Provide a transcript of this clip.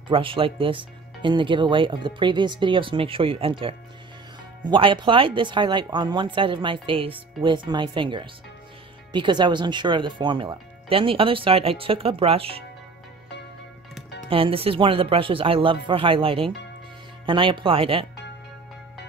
Brush like this in the giveaway of the previous video, so make sure you enter. I applied this highlight on one side of my face with my fingers because I was unsure of the formula. Then the other side, I took a brush, and this is one of the brushes I love for highlighting, and I applied it.